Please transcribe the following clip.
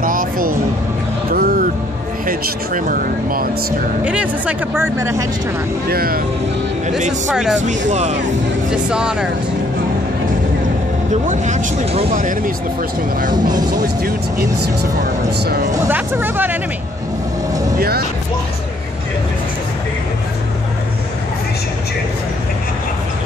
Awful bird hedge trimmer monster. It is. It's like a bird met a hedge trimmer. Yeah. And this is part of sweet love. Dishonored. There weren't actually robot enemies in the first one that I recall. It was always dudes in suits of armor, so... Well, that's a robot enemy. Yeah.